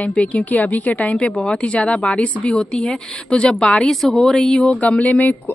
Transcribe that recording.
Time पे, क्योंकि अभी के टाइम पे बहुत ही ज़्यादा बारिश भी होती है। तो जब बारिश हो रही हो गमले में।